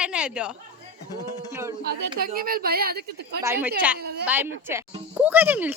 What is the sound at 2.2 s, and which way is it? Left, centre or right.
A woman's voice, right.